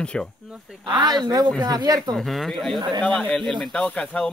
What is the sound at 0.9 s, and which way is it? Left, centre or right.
Speech, right.